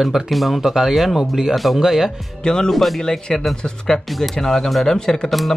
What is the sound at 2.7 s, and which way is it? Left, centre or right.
Speech, centre.